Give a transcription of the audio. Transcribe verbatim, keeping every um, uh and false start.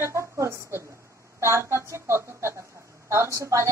টাকা খরচ করলো, তার কাছে কত টাকা থাকলো? তাহলে সে বাজার।